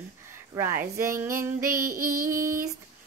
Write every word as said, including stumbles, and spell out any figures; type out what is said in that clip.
Rising in the east.